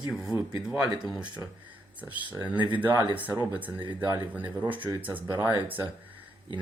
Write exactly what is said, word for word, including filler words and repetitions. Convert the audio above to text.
В підвалі, тому що це ж не в ідеалі все робиться, не в ідеалі вони вирощуються, збираються. І